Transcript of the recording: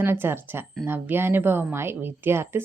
ചർച്ച നവ്യാനുഭവമായി വിദ്യാർത്ഥി.